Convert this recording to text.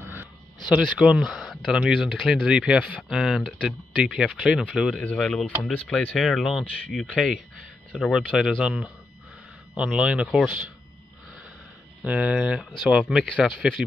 So this gun that I'm using to clean the DPF and the DPF cleaning fluid is available from this place here, Launch UK. So their website is online, of course. So I've mixed that 50.